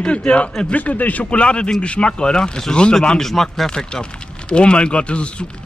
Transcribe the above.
Entwickelt die Schokolade den Geschmack, Alter. Es rundet den Geschmack perfekt ab. Oh mein Gott, das ist super.